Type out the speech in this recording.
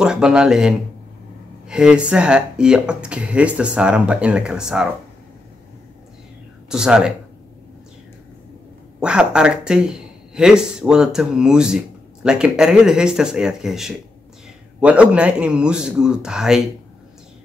Qurux badnaan lahayn heesaha iyo codka heesta saaranba in la kala saaro. Tusaale, waxaad aragtay hees wadata muusig, laakiin ereyada heestaas ayaad ka heshay. Waan ognahay inay muusigu tahay.